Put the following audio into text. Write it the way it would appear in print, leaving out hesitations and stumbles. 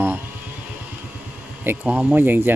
Es kuv ho muab yees yees.